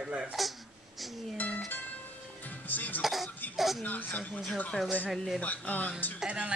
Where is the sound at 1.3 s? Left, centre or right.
Left.